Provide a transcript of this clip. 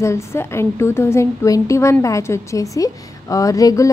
Results and 2021 batch వచ్చేసి regular.